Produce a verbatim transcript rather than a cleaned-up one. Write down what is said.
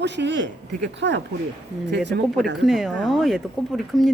꽃이 되게 커요, 볼이. 제 음, 얘도 꽃볼이 주먹보다도 더 크네요. 커요. 얘도 꽃볼이 큽니다.